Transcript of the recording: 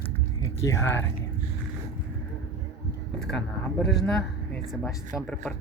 Які гарні. Така набережна. Дивіться, бачите, там припарковані.